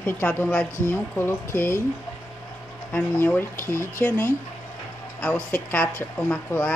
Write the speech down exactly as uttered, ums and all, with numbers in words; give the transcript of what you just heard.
Enfeitado um ladinho, coloquei a minha orquídea, né? A Ocecatra omaculata.